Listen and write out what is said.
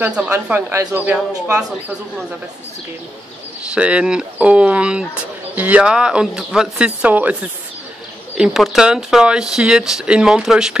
Ganz am Anfang, also wir haben Spaß und versuchen, unser Bestes zu geben. Schön. Und ja, und was ist so, es ist important für euch, hier in Montreux.